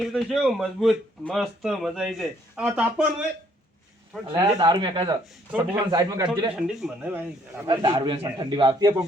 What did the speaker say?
તો કેવું મજબૂત મસ્ત મજા આવી જાય. આ તાપવાનું હોય. અલ્યા, દારૂ મેકાય છે. સબુબાન સાઈડમાં કાઢજે લે. થોડી ઠંડી જ મને ભાઈ. અરે, દારૂ ઠંડી વાગતી હે પણ.